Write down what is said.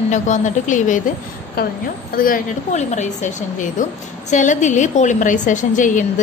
ഒക്കെ വന്നിട്ട് ക്ലീവ് ചെയ്ത് കളഞ്ഞു. അത് കഴിഞ്ഞിട്ട് പോളിമറൈസേഷൻ ചെയ്തു. ചിലതിൽ പോളിമറൈസേഷൻ ചെയ്യുന്നത്.